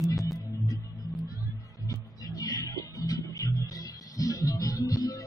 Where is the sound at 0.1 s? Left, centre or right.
Left.